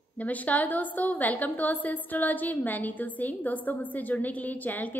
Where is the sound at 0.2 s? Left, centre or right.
Left.